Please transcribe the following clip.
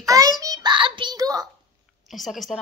Ay, mi papi. Esta que está.